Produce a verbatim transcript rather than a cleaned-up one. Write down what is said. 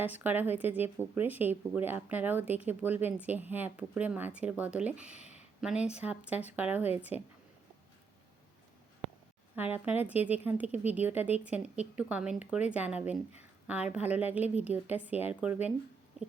চাষ করা হয়েছে যে পুকুরে, সেই পুকুরে। আপনারাও দেখে বলবেন যে হ্যাঁ, পুকুরে মাছের বদলে মানে সাপ চাষ করা হয়েছে। আর আপনারা যে যেখান থেকে ভিডিওটা দেখছেন একটু কমেন্ট করে জানাবেন, আর ভালো লাগলে ভিডিওটা শেয়ার করবেন।